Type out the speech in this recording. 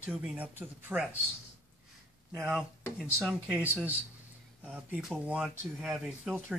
Tubing up to the press. Now, in some cases, people want to have a filter.